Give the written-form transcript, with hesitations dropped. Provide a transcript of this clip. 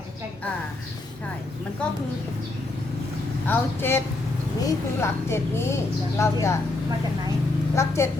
ใช่ มันก็คือ เอาเจ็ดนี่คือหลักเจ็ดนี้เราจะ มาจากไหน หลักเจ็ด